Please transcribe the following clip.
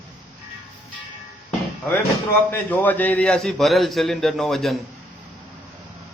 હવે મિત્રો, આપણે જોવા જઈ રહ્યા છીએ ભરેલ સિલિન્ડરનો વજન.